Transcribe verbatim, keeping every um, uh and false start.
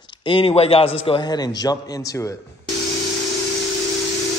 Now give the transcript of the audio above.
Anyway, guys, let's go ahead and jump into it.